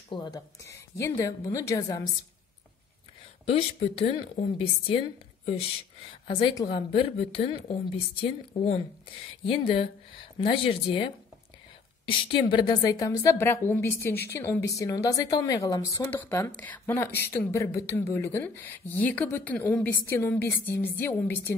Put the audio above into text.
Болады. Енді бұны жазамыз. 3,15-тен 3 азайтылған 1,15-тен 10. Енді мына жерде 3-тен 1-ді азайтамыз да, бірақ 15-тен 3-тен 15-тен 10-ды азайта алмай қаламыз. Сондықтан мына 3-тің бір бүтін бөлігін 2,15-тен 15 дейміз де, 15-тен.